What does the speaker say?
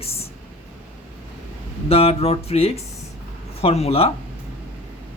The Rodrigues formula.